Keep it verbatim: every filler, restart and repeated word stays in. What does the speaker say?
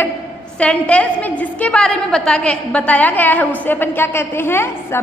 Sentence में जिसके बारे में बता गया बताया गया है उसे अपन क्या कहते हैं?